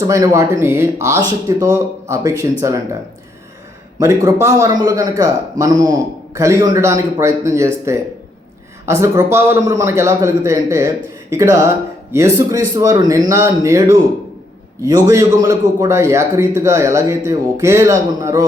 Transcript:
వాటిని ఆసక్తితో అపేక్షించాలంట. మరి కృపావరములు కనుక మనము కలిగి ఉండడానికి ప్రయత్నం చేస్తే అసలు కృపావరములు మనకు ఎలా కలుగుతాయంటే, ఇక్కడ యేసుక్రీస్తు వారు నిన్న నేడు యుగ యుగములకు కూడా ఏకరీతిగా ఎలాగైతే ఒకేలాగున్నారో.